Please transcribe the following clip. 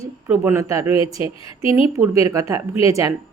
প্রবণতা রয়েছে। তিনি পূর্বের কথা ভুলে যান।